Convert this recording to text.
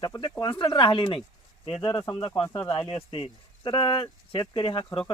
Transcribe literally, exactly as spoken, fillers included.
पण ते कॉन्स्टंट राहिली नाही. ते जर समजा कॉन्स्टंट राहिली असते तर शेतकरी हा खरोखर.